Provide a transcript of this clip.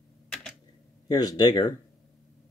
Here's Digger.